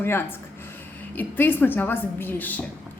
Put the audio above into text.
Слов'янськ і тиснуть на вас більше.